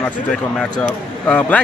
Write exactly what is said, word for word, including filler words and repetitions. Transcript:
Jaco matchup. Uh, Black.